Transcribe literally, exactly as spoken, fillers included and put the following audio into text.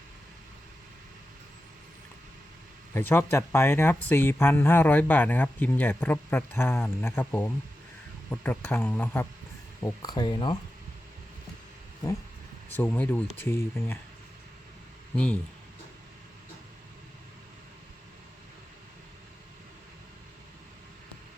ใครชอบจัดไปนะครับ สี่พันห้าร้อย บาทนะครับ พิมพ์ใหญ่พระประธานนะครับผม วัดระฆังนะครับ โอเคเนาะ ซูมให้ดูอีกทีเป็นไง นี่